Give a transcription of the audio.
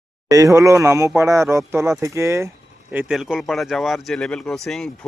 এই হলো নামোপাড়া রথতলা থেকে এই তেলকলপাড়া যাওয়ার যে লেভেল ক্রসিং।